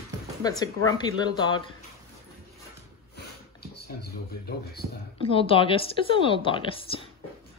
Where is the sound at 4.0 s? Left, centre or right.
Left.